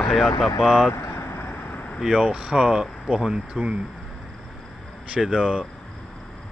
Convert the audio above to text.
حیات آباد یو ښه پوهنتون چې د.